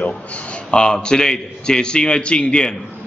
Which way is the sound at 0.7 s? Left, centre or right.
Centre.